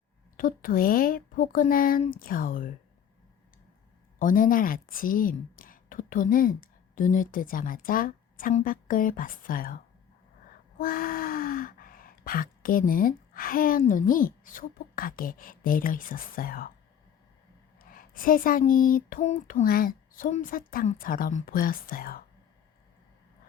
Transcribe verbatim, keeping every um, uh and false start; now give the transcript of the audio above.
토토의 포근한 겨울. 어느 날 아침 토토는 눈을 뜨자마자 창밖을 봤어요. 와, 밖에는 하얀 눈이 소복하게 내려 있었어요. 세상이 통통한 솜사탕처럼 보였어요.